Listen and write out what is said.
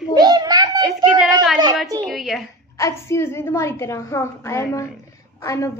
इसकी तरह काली हो चुकी हुई है। एक्सक्यूज मी, तुम्हारी तरह। हाँ, I am.